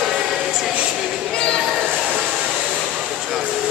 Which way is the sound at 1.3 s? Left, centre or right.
Centre.